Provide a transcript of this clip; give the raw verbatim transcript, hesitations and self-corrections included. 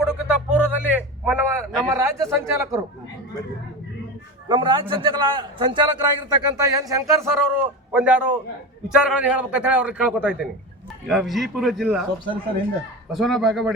ಕೊಡೋಕ್ಕಿಂತ ಪೂರ್ವದಲ್ಲಿ ನಮ್ಮ ನಮ್ಮ ರಾಜ್ಯ ಸಂಚಾಲಕರು ನಮ್ಮ ರಾಜ್ಯ ಸಂಚಾಲಕ ಸಂಚಾಲಕರಾಗಿರ್ತಕ್ಕಂಥ ಎನ್ ಶಂಕರ್ ಸರ್ ಅವರು ಒಂದೆರಡು ವಿಚಾರಗಳನ್ನು ಹೇಳ್ಬೇಕಂತ ಹೇಳಿ ಅವ್ರಿಗೆ ಕೇಳ್ಕೊತಾ ಇದ್ದೀನಿ. ಈಗ ವಿಜಯಪುರ ಜಿಲ್ಲಾ ಬಸವನ ಬಾಗೇವಾಡಿ.